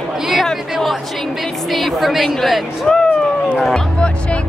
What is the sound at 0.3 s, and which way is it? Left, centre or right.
Speech, centre.